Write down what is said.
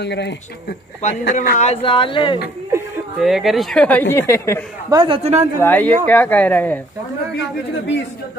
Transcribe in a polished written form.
मांग रहे हैं। 15 साल देख रही हो भाई ये। बस अचनान भाई ये क्या कह रहे हैं? बीच बीच में 20।